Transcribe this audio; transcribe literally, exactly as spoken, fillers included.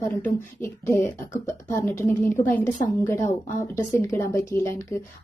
പറഞ്ഞിട്ടും ഒക്കെ പറഞ്ഞിട്ടുണ്ടെങ്കിൽ എനിക്ക് ഭയങ്കര സങ്കടമാവും. ആ ഡ്രസ്സ് എനിക്ക് ഇടാൻ പറ്റിയില്ല, എനിക്ക്.